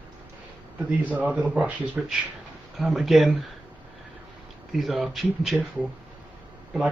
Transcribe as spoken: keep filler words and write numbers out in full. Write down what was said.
But these are little brushes which, um, again, these are cheap and cheerful, but I